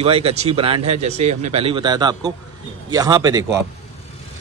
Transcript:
एक अच्छी ब्रांड है, जैसे हमने पहले ही बताया था आपको। यहाँ पे देखो आप।